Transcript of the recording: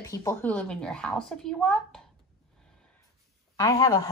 People who live in your house if you want. I have a